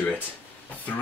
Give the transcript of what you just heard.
Do it.